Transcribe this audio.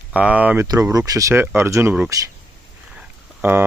આ મિત્રો વૃક્ષ છે અર્જુન વૃક્ષ.